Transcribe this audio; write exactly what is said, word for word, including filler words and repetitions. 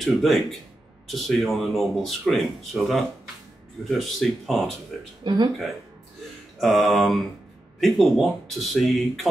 Too big to see on a normal screen, so that you just see part of it. Mm-hmm. Okay. Um, people want to see.